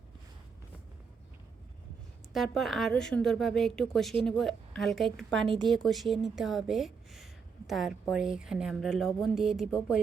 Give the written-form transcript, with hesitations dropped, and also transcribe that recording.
তারপর আরও সুন্দরভাবে একটু কষিয়ে নেব, হালকা একটু পানি দিয়ে কষিয়ে নিতে হবে। তারপরে এখানে আমরা লবণ দিয়ে দিব।